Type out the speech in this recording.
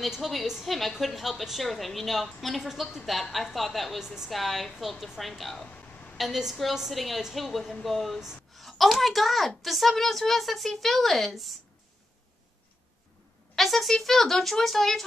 They told me it was him, I couldn't help but share with him. You know, when I first looked at that, I thought that was this guy, Philip DeFranco. And this girl sitting at a table with him goes, "Oh my god, the sub knows who SXE Phil is! SXE Phil, don't you waste all your time.